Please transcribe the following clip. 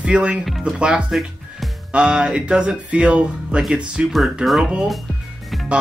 Feeling the plastic, it doesn't feel like it's super durable.